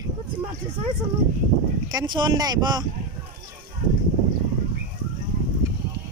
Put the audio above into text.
มันสิมาที่ไสสรุป กันชนได้บ่